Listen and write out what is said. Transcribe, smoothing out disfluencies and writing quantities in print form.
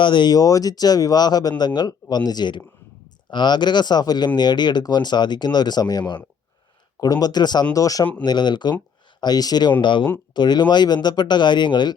കൂടാതെ യോജിച്ച വിവാഹ ബന്ധങ്ങൾ വന്നു ചേരും. ആഗ്രഹ സാഫല്യം നേടിയെടുക്കുവാൻ സാധിക്കുന്ന ഒരു സമയമാണ്. കുടുംബത്തിൽ സന്തോഷം നിലനിൽക്കും, ഐശ്വര്യം ഉണ്ടാകും. തൊഴിലുമായി ബന്ധപ്പെട്ട കാര്യങ്ങളിൽ